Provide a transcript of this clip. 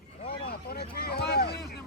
Рома, то не твій гравець.